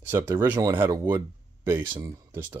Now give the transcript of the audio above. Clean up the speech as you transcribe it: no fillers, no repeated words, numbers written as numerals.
Except the original one had a wood base and this doesn't.